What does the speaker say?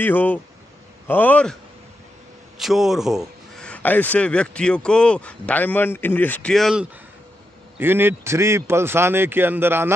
हो और चोर हो, ऐसे व्यक्तियों को diamond industrial unit 3 Palsane के अंदर आना।